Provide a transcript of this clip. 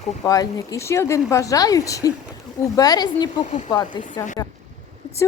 Купальник. І ще один бажаючий у березні покупатися. Цю